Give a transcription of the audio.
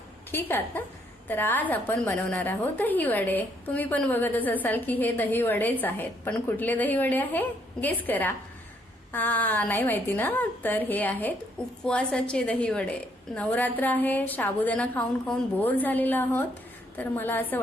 ठीक आहात ना? तर आज आपण बनवणार आहोत दहीवडे. तुम्ही पण बघतच असाल की हे दहीवडेच आहेत, पण कुठले दहीवडे आहे गेस करा. हा, नाही माहिती ना? तर हे आहेत उपवासाचे दहीवडे. नवरात्र आहे, साबुदाणा खाऊन खाऊन बोर झालेला आहोत, तर मला असं